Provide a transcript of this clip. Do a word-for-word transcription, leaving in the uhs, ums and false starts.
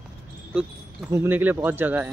तो घूमने के लिए बहुत जगह है।